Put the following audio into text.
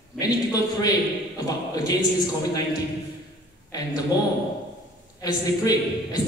Many people pray about against this COVID-19, and the more as they pray, as